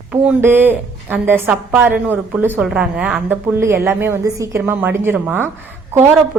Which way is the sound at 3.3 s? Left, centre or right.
Right.